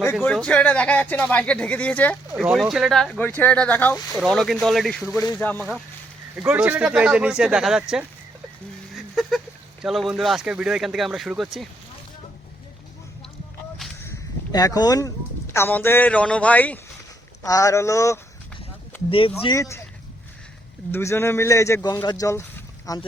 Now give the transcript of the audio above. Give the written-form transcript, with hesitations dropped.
এই গরিব ছেলেটা দেখা যাচ্ছে না, বাইকে ঢেকে দিয়েছে। এই গরিব ছেলেটা দেখাও। রণ কিন্তু অলরেডি শুরু করে দিয়েছে আম মাখা। গরিব ছেলেটা প্রস্তুতি এই যে নিচে দেখা যাচ্ছে। চলো বন্ধুরা, আজকের ভিডিও এখান থেকে আমরা শুরু করছি। এখন আমাদের রণ ভাই আর হলো দেবজিৎ দুজনে মিলে এই যে গঙ্গার জল আনতে।